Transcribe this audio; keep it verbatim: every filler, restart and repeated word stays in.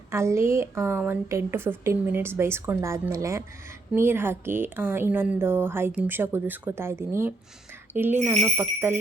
ಅಲ್ಲಿ ಒಂದು ten to fifteen minutes ಬೇಯಿಸ್ಕೊಂಡಾದಮೇಲೆ ನೀರು ಹಾಕಿ ಇನ್ನೊಂದು ಐದು ನಿಮಿಷ ಕುದಿಸ್ಕೊತಾ ಇದ್ದೀನಿ. ಇಲ್ಲಿ ನಾನು ಪಕ್ಕದಲ್ಲಿ.